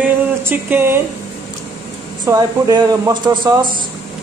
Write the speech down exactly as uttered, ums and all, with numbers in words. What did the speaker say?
Grilled chicken. So I put here mustard sauce.